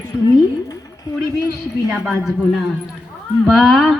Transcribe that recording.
তুমি পরিবেশ বিনা বাঁচব না। বাহ।